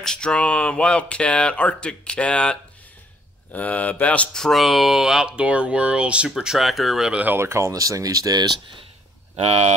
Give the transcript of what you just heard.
Extron, Wildcat, Arctic Cat, Bass Pro, Outdoor World, Super Tracker, whatever the hell they're calling this thing these days.